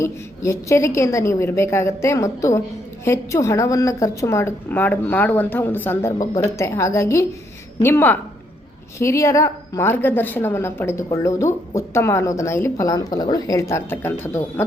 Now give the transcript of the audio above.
ಎಚ್ಚರಿಕೆಯಿಂದ ನೀವು ಇರಬೇಕಾಗತ್ತೆ ಮತ್ತು ಹೆಚ್ಚು ಹಣವನ್ನು ಖರ್ಚು ಮಾಡುವಂಥ ಒಂದು ಸಂದರ್ಭ ಬರುತ್ತೆ. ಹಾಗಾಗಿ ನಿಮ್ಮ ಹಿರಿಯರ ಮಾರ್ಗದರ್ಶನವನ್ನು ಪಡೆದುಕೊಳ್ಳುವುದು ಉತ್ತಮ ಅನ್ನೋದನ್ನು ಇಲ್ಲಿ ಫಲಾನುಫಲಗಳು ಹೇಳ್ತಾ ಇರ್ತಕ್ಕಂಥದ್ದು.